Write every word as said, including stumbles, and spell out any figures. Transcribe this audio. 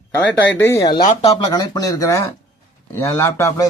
Connect ஆகிட்டு என் லேப்டாப்பில் connect பண்ணியிருக்கிறேன். என் லேப்டாப்பில்.